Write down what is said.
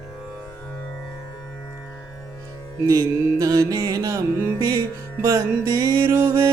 ನಿನ್ನನೆ ನಂಬಿ ಬಂದಿರುವೆ.